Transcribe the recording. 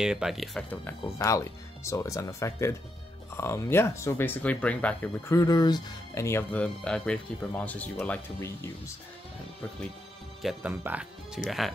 By the effect of Necrovalley, so it's unaffected. Yeah, so basically bring back your recruiters, any of the Gravekeeper monsters you would like to reuse, and quickly get them back to your hand.